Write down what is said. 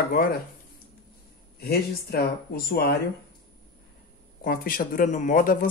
Agora, registrar o usuário com a fechadura no modo avançado.